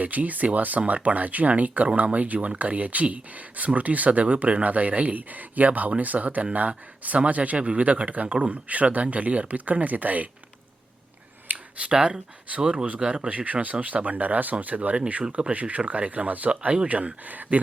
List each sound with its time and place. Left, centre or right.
0.0 s speech: right
11.4 s a sound: right
11.9 s speech: centre
12.5 s speech: right
13.2 s speech: right
16.5 s speech: right